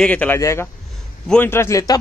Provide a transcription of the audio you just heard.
के चला जाएगा। वो इंटरेस्ट लेता।